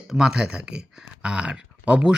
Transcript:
মাথায় থাকে। আর অবশ্যই।